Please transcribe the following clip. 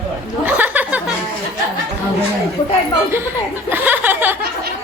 कुठे आहेत भाऊजी, कुठे आहेत?